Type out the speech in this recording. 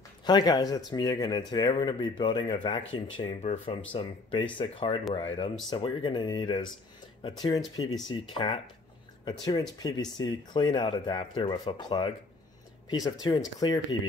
Hi guys, it's me again, and today we're going to be building a vacuum chamber from some basic hardware items. So what you're going to need is a 2-inch PVC cap, a 2-inch PVC clean out adapter with a plug, piece of 2-inch clear PVC.